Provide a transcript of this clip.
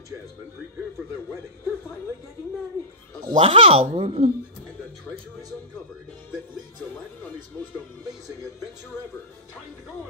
Jasmine prepare for their wedding. They're finally getting married. Wow. And a treasure is uncovered that leads Aladdin on his most amazing adventure ever. Time to go.